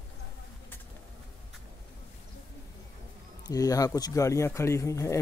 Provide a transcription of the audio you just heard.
ये यहाँ कुछ गाड़ियाँ खड़ी हुई हैं।